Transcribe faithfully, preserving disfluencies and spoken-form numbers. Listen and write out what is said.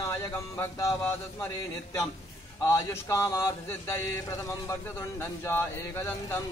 विनायकं भक्तावासस्मरे नित्यम्। आयुष्कामार्थसिद्धये प्रथमं भक्ततुण्डं च एकदन्तं।